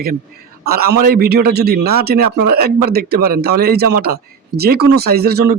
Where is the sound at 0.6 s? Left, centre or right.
Right.